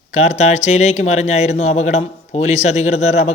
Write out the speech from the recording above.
Car താഴ്ചയിലേക്ക് മറിഞ്ഞായിരുന്നു അപകടം. Police അധികൃതർ.